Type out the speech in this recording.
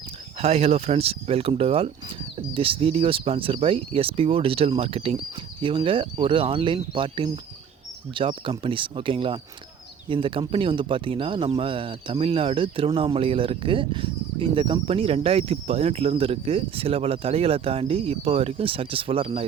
Hi, hello friends, welcome to all. This video sponsor by SPO Digital Marketing. இவங்க ஒரு online part time job companies, ஓகேங்களா? இந்த company வந்து பார்த்திங்கன்னா நம்ம தமிழ்நாடு திருவண்ணாமலையில் இருக்குது. இந்த கம்பெனி 2018லேருந்து இருக்குது. சில பல தடைகளை தாண்டி இப்போ வரைக்கும் சக்ஸஸ்ஃபுல்லாக ரன் ஆகிட்டு.